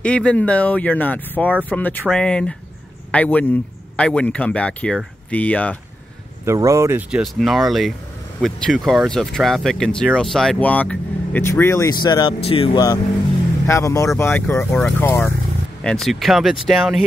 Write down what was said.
Even though you're not far from the train, I wouldn't come back here. The road is just gnarly with two cars of traffic and zero sidewalk. It's really set up to have a motorbike or a car. And Sukhumvit's down here.